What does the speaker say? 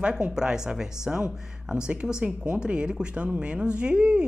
Vai comprar essa versão, a não ser que você encontre ele custando menos de